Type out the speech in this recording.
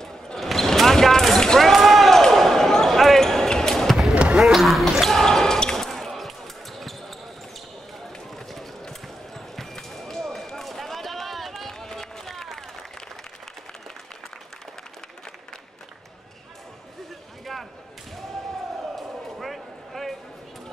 En garde, prêt ? Allez. En garde. Prêt ? Allez.